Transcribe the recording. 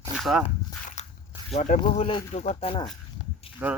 Waterproof হলে একটু করতা না। ধরো।